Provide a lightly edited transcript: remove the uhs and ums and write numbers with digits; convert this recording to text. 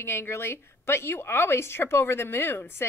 Angrily. "But you always trip over the moon," said.